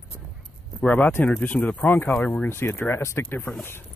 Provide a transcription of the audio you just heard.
We're about to introduce him to the prong collar and we're going to see a drastic difference.